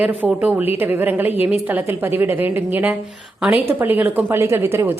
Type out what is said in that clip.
Photo உள்ளிட்ட விவரங்களை EMIS தளத்தில் பதிவிட வேண்டும் என அனைத்து பள்ளிகளுக்கும் பள்ளிக்கல்வித்துறை.